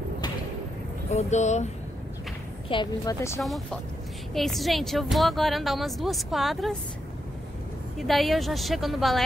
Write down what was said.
O do Kevin, vou até tirar uma foto. E é isso, gente. Eu vou agora andar umas duas quadras. E daí eu já chego no balé.